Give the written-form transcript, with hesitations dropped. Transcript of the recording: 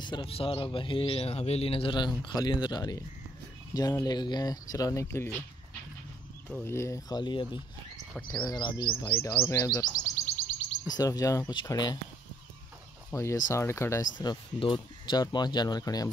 इस तरफ सारा वही हवेली नज़र खाली नज़र आ रही है, जाना लेकर गए हैं चराने के लिए, तो ये खाली है अभी। पट्ठे वगैरह भी भाई डाल रहे हैं उधर। इस तरफ जाना कुछ खड़े हैं और ये सांड खड़ा है इस तरफ, 2 4 5 जानवर खड़े हैं।